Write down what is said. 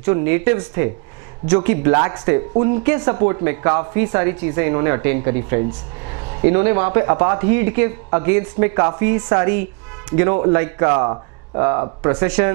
जो नेटिव्स थे, जो कि ब्लैक्स थे, उनके सपोर्ट में काफ़ी सारी चीज़ें इन्होंने अटेन करी फ्रेंड्स। इन्होंने वहाँ पे अपार्थीड के अगेंस्ट में काफ़ी सारी प्रोसेशन।